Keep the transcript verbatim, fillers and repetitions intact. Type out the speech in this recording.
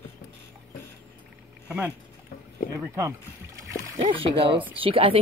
Come on. Avery, come. There she goes. She, I think.